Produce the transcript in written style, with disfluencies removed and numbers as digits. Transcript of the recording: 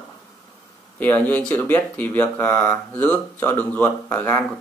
Thì như anh chị đã biết thì việc giữ cho đường ruột và gan của.